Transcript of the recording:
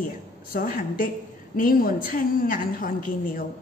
所行的，你們親眼看見了。